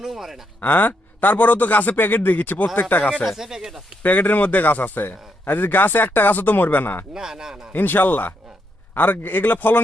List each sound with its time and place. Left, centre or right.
0.0 s speech: centre
0.6 s a man's voice: left
3.0 s speech: left
3.2 s speech: centre
4.0 s a man's voice: left
7.1 s speech: centre
7.7 s a man's voice: left